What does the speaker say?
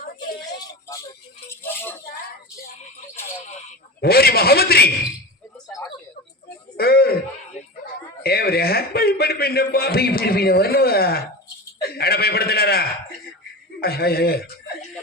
ఓరి మహమంత్రి, ఏమిరా? భయపడిపోయిందబ్బా. భయపడిపోయినావా నువ్వు? ఆడ భయపడుతున్నారా? అయ్య, అయ్య, అయ్య.